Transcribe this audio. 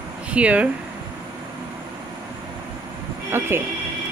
Here. Okay.